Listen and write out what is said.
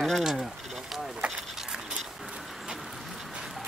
นั่นแหละ